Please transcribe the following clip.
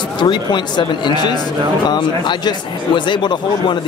3.7 inches. I just was able to hold one of